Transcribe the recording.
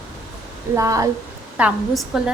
लाल, तांबूस कलर.